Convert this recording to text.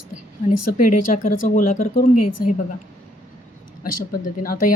आणि असं पेढ्याच्या आकाराचा गोलाकार करून घ्यायचा. हे बघा, अशा पद्धतीने. आता.